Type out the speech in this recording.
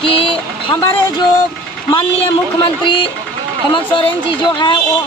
कि हमारे जो माननीय मुख्यमंत्री हेमंत सोरेन जी जो हैं वो।